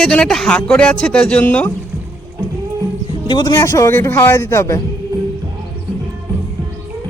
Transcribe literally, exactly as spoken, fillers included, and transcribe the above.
এই জন্য একটা হা করে আছে তার জন্য। দিব, তুমি আসো, ওকে একটু খাওয়াই দিতে হবে।